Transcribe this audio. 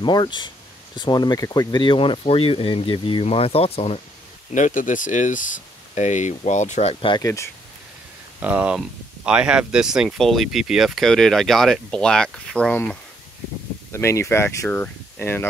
March. Just wanted to make a quick video on it for you and give you my thoughts on it. Note that this is a Wildtrack package. I have this thing fully PPF coated. I got it black from the manufacturer, and I